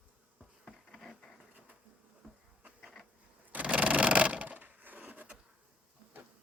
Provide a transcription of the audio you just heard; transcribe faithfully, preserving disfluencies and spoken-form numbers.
(no speech)